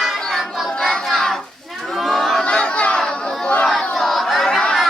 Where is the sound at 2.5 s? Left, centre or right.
Centre.